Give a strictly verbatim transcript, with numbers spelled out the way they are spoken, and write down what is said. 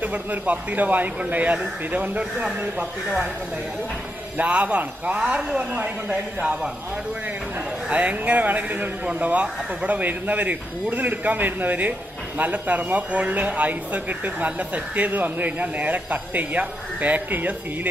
ഇവിടുന്ന് ഒരു പത്ത് കിലോ വാങ്ങിക്കൊണ്ടായാലും തിരുവനന്തപുരത്ത് വന്ന് ഒരു പത്ത് കിലോ വാങ്ങിക്കൊണ്ടായാലും ലാഭമാണ്. കാറിൽ വന്ന് വാങ്ങിക്കൊണ്ടായാലും ലാഭമാണ്. എങ്ങനെ വേണമെങ്കിലും നിങ്ങൾക്ക് കൊണ്ടുപോവാം. അപ്പൊ ഇവിടെ വരുന്നവര്, കൂടുതൽ എടുക്കാൻ വരുന്നവര് നല്ല തെർമോക്കോളിൽ ഐസൊക്കെ ഇട്ട് നല്ല സെറ്റ് ചെയ്ത് വന്നു കഴിഞ്ഞാൽ നേരെ കട്ട് ചെയ്യുക, പാക്ക് ചെയ്യുക, സീൽ.